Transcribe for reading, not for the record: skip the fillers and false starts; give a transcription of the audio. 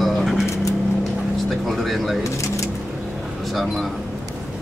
Stakeholder yang lain bersama.